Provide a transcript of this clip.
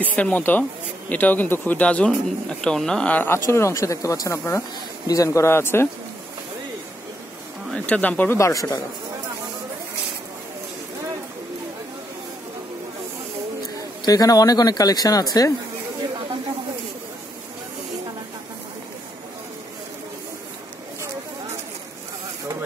পিসের মতো, এটাও কিন্তু খুবই দারুণ একটা ওড়না। আর আঁচলের অংশে দেখতে পাচ্ছেন আপনারা ডিজাইন করা আছে। এটার দাম পড়বে 1200 টাকা। তো এখানে অনেক অনেক কালেকশন আছে।